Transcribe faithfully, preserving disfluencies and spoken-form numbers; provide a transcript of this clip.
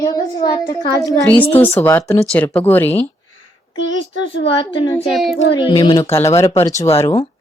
సువార్త కాదు గాని క్రీస్తు సువార్తను చెరుపగోరి క్రీస్తు సువార్తను చెప్పుకోరి మిమ్మును కలవరపరచువారు.